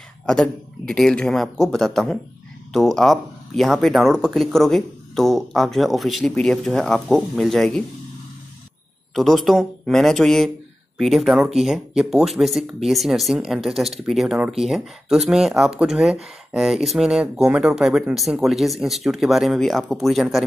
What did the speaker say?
Other detail जो है मैं आपको बताता हूँ। तो आप यहाँ पे डाउनलोड पर क्लिक करोगे तो आप जो है ऑफिशियली PDF जो है आपको मिल जाएगी। तो दोस्तों, मैंने जो ये PDF download की है, ये post basic BSc nursing entrance test की PDF download की है। तो इसमें आपको जो है इसमें गवर्नमेंट और private nursing colleges institute के बारे में भी आपको पूरी जानकारी।